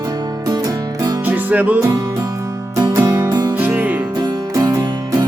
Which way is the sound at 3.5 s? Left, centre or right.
Right.